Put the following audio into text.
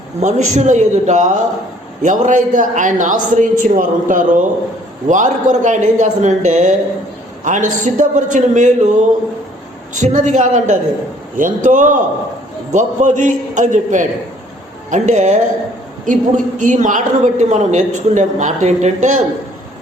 మనుషుల ఎదుట ఎవరైతే ఆయన ఆశ్రయించిన వారు ఉంటారో వారి కొరకు ఆయన ఏం చేస్తున్నాడంటే, ఆయన సిద్ధపరిచిన మేలు చిన్నది కాదంట, అది ఎంతో గొప్పది అని చెప్పాడు. అంటే ఇప్పుడు ఈ మాటను బట్టి మనం నేర్చుకునే మాట ఏంటంటే,